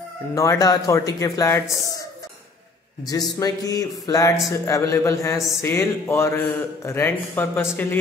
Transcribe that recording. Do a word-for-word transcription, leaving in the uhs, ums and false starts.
Noida authority के flats, जिसमें कि फ्लैट्स अवेलेबल हैं सेल और रेंट पर्पस के लिए।